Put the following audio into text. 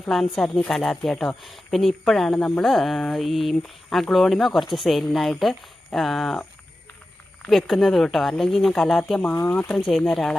Plants ആയിരുന്നു ഈ calathea കേട്ടോ. പിന്നെ ഇപ്പോഴാണ് നമ്മൾ ഈ അഗ്ലോണിമ കുറച്ച് സെയിലിനായിട്ട് വെക്കുന്നത് കേട്ടോ. അല്ലെങ്കിൽ ഞാൻ കലാത്തിയ മാത്രം ചെയ്യുന്ന ഒരാളായിരുന്നു.